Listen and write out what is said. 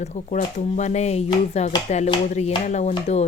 ಕೂಡ ತುಂಬಾ ಯೂಸ್ ಆಗುತ್ತೆ. ಅಲ್ಲಿ ಹೋದರೆ ಏನೆಲ್ಲ ಒಂದು.